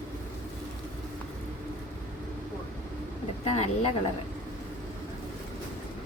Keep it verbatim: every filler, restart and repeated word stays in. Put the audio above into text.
അടുത്ത നല്ല കളറ്.